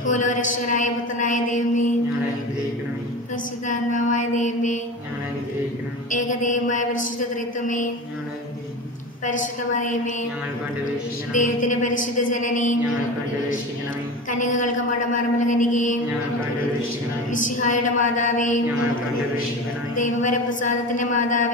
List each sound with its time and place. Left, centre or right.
0.0 s a woman's voice: left
3.6 s a woman's voice: left
6.1 s a woman's voice: left
9.2 s a woman's voice: left
11.3 s a woman's voice: left
14.4 s a woman's voice: left
17.3 s a woman's voice: left
20.0 s a woman's voice: left